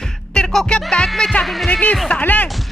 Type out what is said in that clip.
तेरे को क्या बैग में चाबी मिलेगी साले?